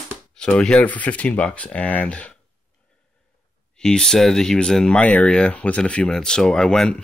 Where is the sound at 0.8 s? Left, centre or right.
Left.